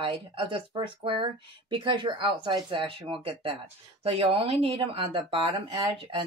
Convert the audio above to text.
Of this first square, because your outside sashing will get that. So you only need them on the bottom edge and